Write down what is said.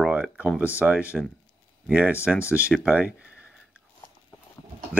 Conversation. Yeah, censorship, eh?